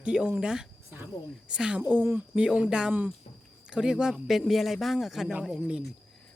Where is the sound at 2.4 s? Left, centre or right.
Centre.